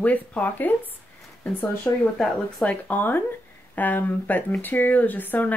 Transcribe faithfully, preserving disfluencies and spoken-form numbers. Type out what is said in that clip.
With pockets. And so I'll show you what that looks like on. Um, but the material is just so nice.